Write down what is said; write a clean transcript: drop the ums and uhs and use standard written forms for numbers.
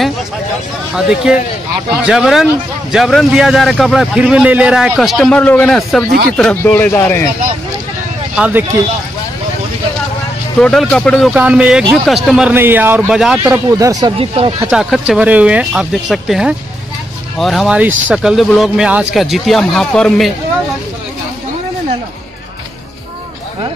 और देखिए जबरन जबरन दिया जा रहा है कपड़ा, फिर भी नहीं ले रहा है। कस्टमर लोग है ना सब्जी की तरफ दौड़े जा रहे हैं। आप देखिए टोटल कपड़े दुकान में एक भी कस्टमर नहीं है और बाजार तरफ उधर सब्जी की तरफ खचाखच भरे हुए हैं, आप देख सकते हैं। और हमारी सकलदेव ब्लॉग में आज का जितिया महापर्व में।